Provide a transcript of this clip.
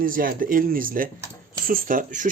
Yerde elinizle susta şu.